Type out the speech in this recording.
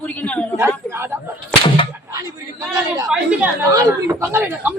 பானிபூரிக்கு பங்காளிடா. பானிபூரிக்கு பங்காளிடா.